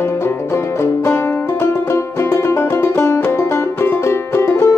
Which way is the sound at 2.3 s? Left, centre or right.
Left.